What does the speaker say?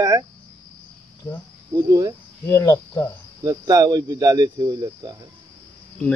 है क्या? वो जो है ये लगता है। लगता है, वही डाले थे, वही लगता है।